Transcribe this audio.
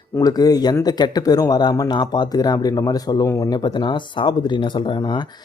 உங்களுக்கு எந்த கெட்ட பேரும் வராமல் நான் பார்த்துக்கிறேன் அப்படின்ற மாதிரி சொல்லுவோம். உடனே பார்த்தீங்கன்னா சாபுத்திரி என்ன சொல்கிறாங்கன்னா,